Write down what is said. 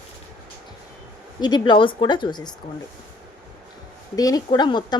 ఇది బ్లౌజ్ కూడా చూసేసుకోండి. దీనికి కూడా మొత్తం.